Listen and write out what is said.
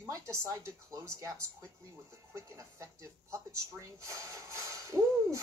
You might decide to close gaps quickly with the quick and effective puppet string. Ooh.